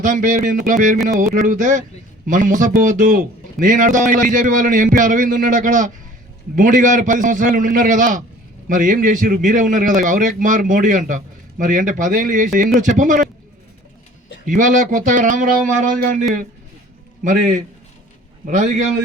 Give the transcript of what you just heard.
మతం పేరు మీద, కులం పేరు మీద ఓట్లు అడిగితే మనం మోసపోవద్దు. నేను అడుగుతా బీజేపీ వాళ్ళని, ఎంపీ అరవింద్ ఉన్నాడు అక్కడ, మోడీ గారు 10 సంవత్సరాలు ఉన్నారు కదా, మరి ఏం చేసిర్రు? మీరే ఉన్నారు కదా, ఔరేక్ కుమార్ మోడీ అంట. మరి అంటే 10 ఏళ్ళు చేసి ఏం చెప్పమరు. ఇవాళ కొత్తగా రామరావు మహారాజు గారిని మరి రాజకీయాలు.